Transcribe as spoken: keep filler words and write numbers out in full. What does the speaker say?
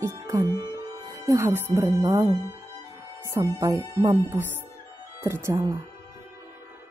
Ikan yang harus berenang sampai mampus terjala.